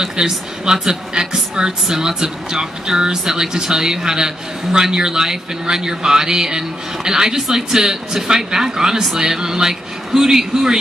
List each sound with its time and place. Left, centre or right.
0.0 s speech: centre